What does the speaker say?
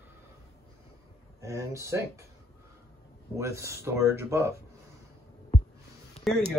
And sink with storage above. Here you